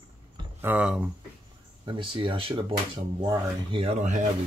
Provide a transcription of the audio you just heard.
Let me see. I should have bought some wire in here. I don't have it.